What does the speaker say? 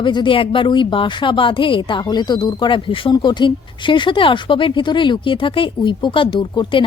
তবে যদি একবার উই বাসা বাঁধে তাহলে তো দূর করা ভীষণ কঠিন। সেই সাথে আসবাবের ভিতরে লুকিয়ে থাকা এই উই পোকা দূর করতে।